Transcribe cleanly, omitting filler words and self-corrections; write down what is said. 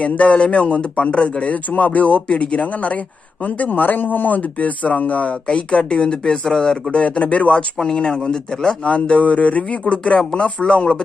எந்த வேலையுமே அவங்க வந்து பண்றது கிடையாது. சும்மா அப்படியே ஓப்பி அடிக்கிறாங்க. நிறைய வந்து மறைமுகமா வந்து பேசுறாங்க, கை காட்டி வந்து பேசுறதா இருக்கட்டும். எத்தனை பேர் வாட்ச் பண்ணீங்கன்னு எனக்கு வந்து தெரியல. நான் அந்த ஒரு ரிவ்யூ கொடுக்குறேன் அப்படின்னா ஃபுல்லா அவங்கள பத்தி.